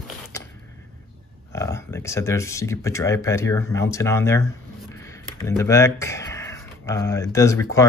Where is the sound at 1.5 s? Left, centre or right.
Centre.